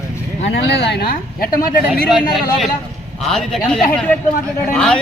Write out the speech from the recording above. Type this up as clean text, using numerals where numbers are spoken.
ఆయన అనలేదు. ఆయన ఎట్ట మాట్లాడారు మీరు విన్నారు లోపల? ఎంత హెడ్ మాట్లాడాడు ఆయన?